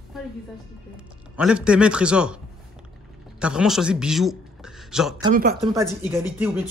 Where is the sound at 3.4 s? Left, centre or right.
Centre.